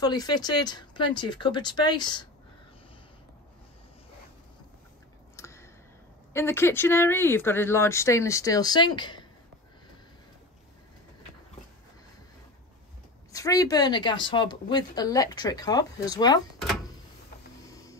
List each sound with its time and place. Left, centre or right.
0.0 s a woman's voice: centre
5.3 s a sound: centre
6.3 s a woman's voice: centre
13.3 s a woman's voice: centre